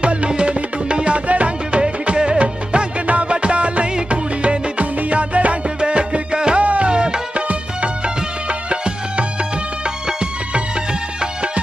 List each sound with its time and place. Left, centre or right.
0.0 s music: right
1.8 s music: right
6.6 s music: right
6.9 s music: right
8.5 s music: right